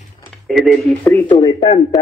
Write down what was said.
Del distrito de Tanta.